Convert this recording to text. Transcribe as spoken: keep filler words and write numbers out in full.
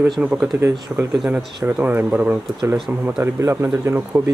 পক্ষ থেকে সকলকে জানাচ্ছি স্বাগত। আর আমি বরাবর মতো চলে আসলাম মোহাম্মদ আরিফ বিল্লাহ আপনাদের জন্য খুবই।